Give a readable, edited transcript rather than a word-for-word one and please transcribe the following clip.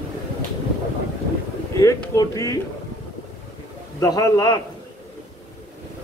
1 कोटी 10 lakh.